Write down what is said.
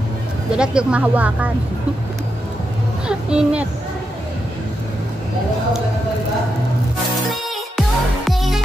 Dalat yung mahawakan. Init.